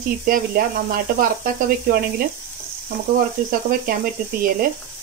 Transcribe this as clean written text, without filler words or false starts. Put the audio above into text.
ചീത്തയാവില്ല. നന്നായിട്ട് വറുത്തൊക്കെ വെക്കുവാണെങ്കിൽ നമുക്ക് കുറച്ച് ദിവസമൊക്കെ വെക്കാൻ പറ്റും തീയൽ.